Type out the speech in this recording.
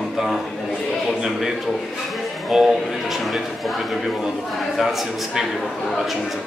Da bomo v prihodnjem letu, po letošnjem letu, ko pridobivamo dokumentacijo, uspeli v proračun.